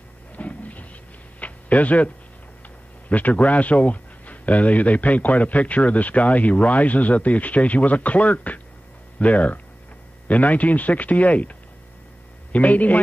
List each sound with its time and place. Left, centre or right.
0.4 s a sound: left
3.1 s speech: left
12.5 s speech: left